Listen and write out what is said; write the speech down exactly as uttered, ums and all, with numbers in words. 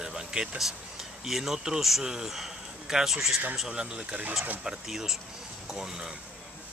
Banquetas. Y en otros eh, casos estamos hablando de carriles compartidos con